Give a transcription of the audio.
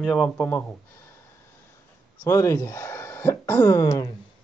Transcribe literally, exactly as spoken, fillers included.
Я вам помогу. Смотрите.